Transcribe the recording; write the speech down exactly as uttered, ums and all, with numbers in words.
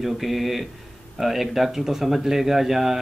जो कि एक डॉक्टर तो समझ लेगा या।